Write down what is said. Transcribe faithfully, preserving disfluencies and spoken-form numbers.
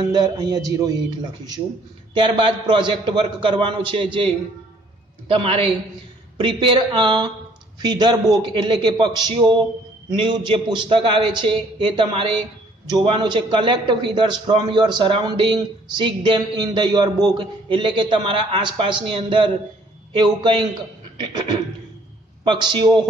અંદર અહીંયા zero eight લખીશું. ત્યારબાદ પ્રોજેક્ટ વર્ક કરવાનું છે, જે તમારે પ્રિપેર અ ફીધર બુક, એટલે કે પક્ષીઓનું જે પુસ્તક આવે છે એ તમારે જોવાનું છે. Collect feathers from your surrounding, stick them in the your book, એટલે કે તમારા આસપાસની અંદર એવું કંઈક પક્ષીઓ.